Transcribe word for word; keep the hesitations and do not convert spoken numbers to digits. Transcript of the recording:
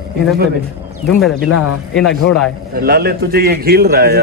दुम्बे दा बिला, हाँ, इना घोड़ा है। लाले तुझे ये घील रहा है।